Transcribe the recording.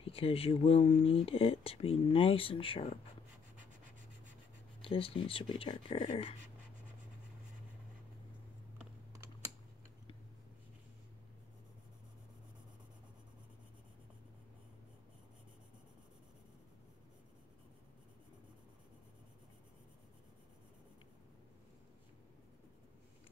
because you will need it to be nice and sharp. This needs to be darker.